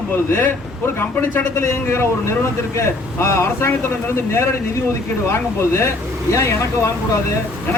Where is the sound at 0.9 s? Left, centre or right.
Left.